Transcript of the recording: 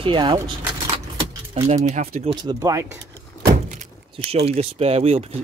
Key out, and then we have to go to the back to show you the spare wheel, because